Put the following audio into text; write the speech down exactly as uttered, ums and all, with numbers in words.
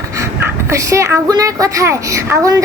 সে আগুনের কথায় আগুন।